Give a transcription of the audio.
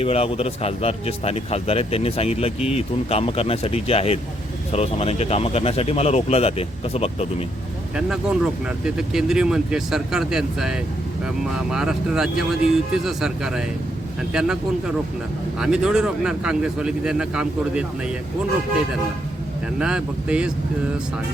वेळा अगोदरच खासदार, जे स्थानिक खासदार आहेत, त्यांनी सांगितलं की इथून कामं करण्यासाठी जे आहेत, सर्वसामान्यांचे कामं करण्यासाठी मला रोखलं जाते. कसं बघता तुम्ही? त्यांना कोण रोखणार? ते तर केंद्रीय मंत्री आहे, सरकार त्यांचं आहे, महाराष्ट्र राज्यामध्ये युतीचं सरकार आहे आणि त्यांना कोण का रोखणार? आम्ही थोडी रोखणार काँग्रेसवाले की त्यांना काम करू देत नाही आहे. कोण रोखते त्यांना? त्यांना फक्त हे सांग.